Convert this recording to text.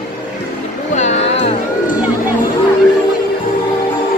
Berdua.